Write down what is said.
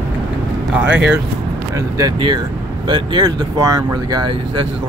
There's a dead deer. But here's the farm where the guys, this is